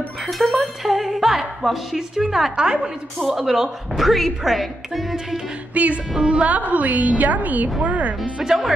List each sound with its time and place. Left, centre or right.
0.3 s a sound: centre
2.5 s a woman's voice: right
4.0 s a woman's voice: centre
5.8 s a woman's voice: right
8.4 s speech: centre